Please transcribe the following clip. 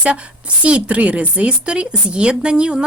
Всі три резистори з'єднані у нас.